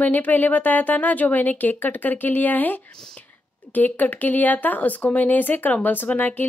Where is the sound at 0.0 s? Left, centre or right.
Left.